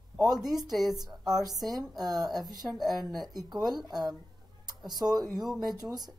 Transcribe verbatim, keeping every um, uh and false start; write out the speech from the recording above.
All these tests are same, uh, efficient and equal, um, so you may choose.